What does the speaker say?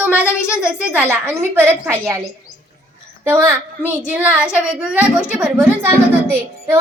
तो माझा mission success झाला आणि मी परत खाली आले. तेव्हा मी जिनला अशा वेगवेगळ्या गोष्टी भरभरून सांगत होते. तेव्हा.